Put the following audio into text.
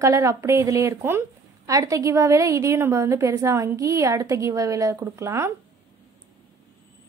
Colour அப்படியே இதிலே இருக்கும். அடுத்த கிவ் அவேல இதையும் நம்ம வந்து பெருசாக வாங்கி அடுத்த கிவ் அவேல கொடுக்கலாம்.